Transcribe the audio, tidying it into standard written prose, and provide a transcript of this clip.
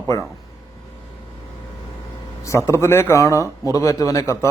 അപ്പോഴാണ്. സത്രത്തിലേക്കാണ് മുറിവേറ്റവനെ കർത്താവ്.